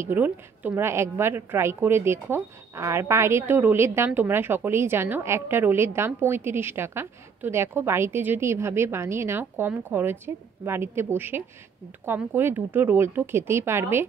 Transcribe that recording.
Egg roll তোমরা একবার try করে দেখো। আর বাইরে তো রোলের দাম তোমরা সকলেই জানো, একটা রোলের দাম 35 টাকা। তো দেখো বাড়িতে যদি এভাবে বানিয়ে নাও কম খরচে, বাড়িতে বসে কম করে দুটো রোল তো খেতেই পারবে।